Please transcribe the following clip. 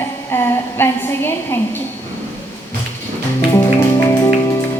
Once again, thank you.